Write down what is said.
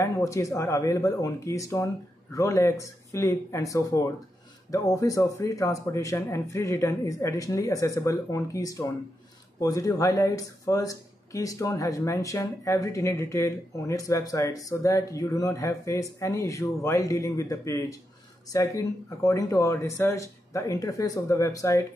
Watches are available on Keystone, Rolex, Philippe and so forth. The office of free transportation and free return is additionally accessible on Keystone. Positive highlights. First, Keystone has mentioned every tiny detail on its website so that you do not have face any issue while dealing with the page. Second, according to our research, the interface of the website